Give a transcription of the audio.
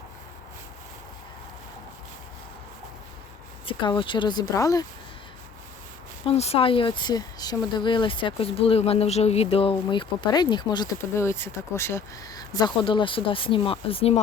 Цікаво, чи розібрали бонсаї оці, що ми дивилися, якось були у мене вже у відео у моїх попередніх, можете подивитися, також я заходила сюди, знімала.